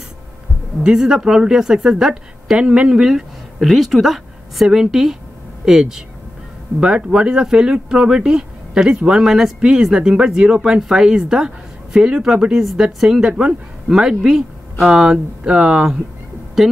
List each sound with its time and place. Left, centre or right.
0.8 s speech: centre
13.3 s speech: centre
13.8 s speech: centre